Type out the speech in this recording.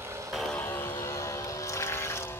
(no speech)